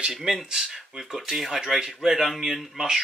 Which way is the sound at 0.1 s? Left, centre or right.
Centre.